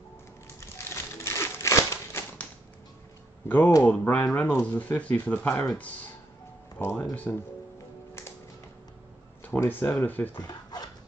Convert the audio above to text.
Gold, Bryan Reynolds, the 50 for the Pirates. Paul Anderson. 27 of 50.